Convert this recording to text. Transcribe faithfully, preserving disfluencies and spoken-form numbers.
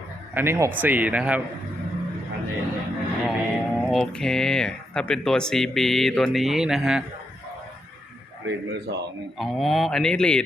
อันนี้ หกสิบสี่ นะครับ อันนี้ อ๋อ โอเค ถ้าเป็นตัว CB ตัวนี้นะฮะ รีดมือสอง อ๋อ อันนี้ reed.